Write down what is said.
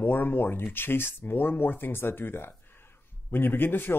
More and more, you chase more and more things that do that. When you begin to feel